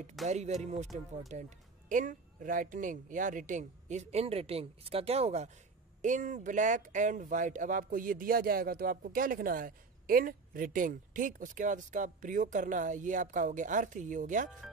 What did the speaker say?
Very very most important. In writing या writing, in writing इसका क्या होगा? In black and white. अब आपको ये दिया जाएगा तो आपको क्या लिखना है? इन राइटिंग, ठीक। उसके बाद उसका प्रयोग करना है। ये आपका हो गया अर्थ, ये हो गया।